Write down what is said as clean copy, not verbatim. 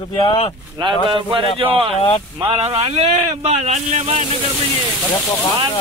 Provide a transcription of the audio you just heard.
રૂપિયા. મારા હાલે બાર હાલે બાર નગર.